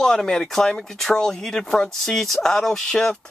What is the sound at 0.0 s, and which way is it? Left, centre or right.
Speech, centre.